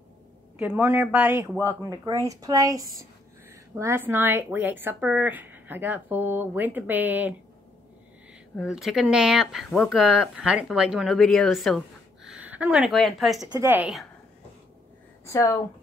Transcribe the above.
Good morning, everybody. Welcome to Granny's Place. Last night we ate supper. I got full, went to bed, took a nap, woke up. I didn't feel like doing no videos, so I'm going to go ahead and post it today. So,